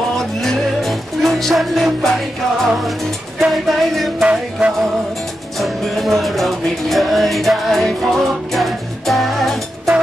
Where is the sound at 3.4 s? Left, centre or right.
Centre.